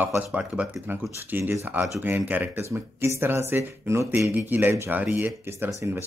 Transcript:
First part के बाद कितना कुछ चेंजेस आ चुके हैं इन कैरेक्टर्स में, किस तरह से तेलगी की लाइफ जा रही है, किस तरह से।